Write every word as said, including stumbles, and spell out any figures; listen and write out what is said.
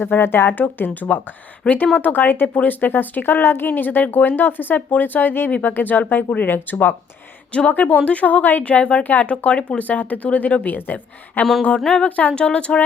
হাতে আটক তিন যুবক। রীতিমতো গাড়িতে পুলিশ লেখা স্টিকার লাগিয়ে নিজেদের গোয়েন্দা অফিসার পরিচয় দিয়ে বিপাকে জলপাইগুড়ির এক যুবক। যুবকের বন্ধু সহ গাড়ির ড্রাইভারকে আটক করে পুলিশের হাতে তুলে দিল বিএসএফ। এমন ঘটনার এবার চাঞ্চল্য ছড়ায়।